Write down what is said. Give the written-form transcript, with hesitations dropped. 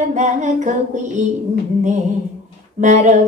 떠나고 있네. 말없.